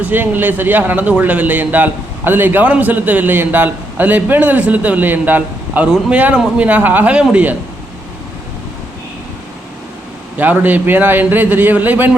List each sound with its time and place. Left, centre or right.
0.0 s a man's voice: right
10.3 s a man's voice: right